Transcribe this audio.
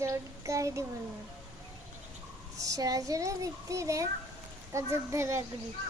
কাহিনী বলবো। সরাসরি দিক অযোধ্যা নগরী।